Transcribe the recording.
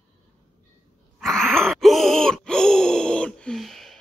Huhn, Huhn.